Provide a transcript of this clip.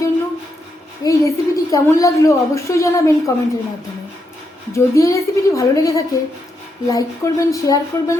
জন্য। এই রেসিপিটি কেমন লাগলো অবশ্যই জানাবেন কমেন্টের মাধ্যমে। যদি এই রেসিপিটি ভালো লেগে থাকে লাইক করবেন, শেয়ার করবেন।